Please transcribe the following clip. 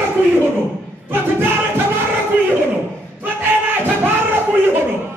ይሁኑ። በትዳር የተባረኩ ይሁኑ። በጤና የተባረኩ ይሁኑ።